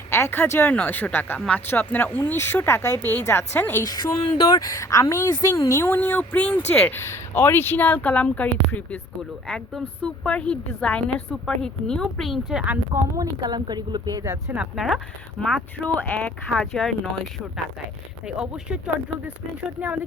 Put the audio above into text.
1900 টাকা। মাত্র আপনারা 1900 টাকায় পেয়ে যাচ্ছেন এই সুন্দর amazing new new প্রিন্টের অরিজিনাল কালামকারি থ্রি পিসগুলো। একদম সুপারহিট ডিজাইনের, সুপারহিট নিউ প্রিন্টের আনকমন এই কালামকারিগুলো পেয়ে যাচ্ছেন আপনারা মাত্র 1900 টাকায়। তাই অবশ্যই চটজলদি স্ক্রিনশট নিয়ে আমাদের।